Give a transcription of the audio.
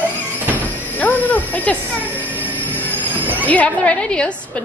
No, no, no, like this. You have the right ideas, but